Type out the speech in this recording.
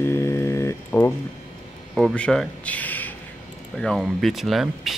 Object. Vou pegar um Bitlamp.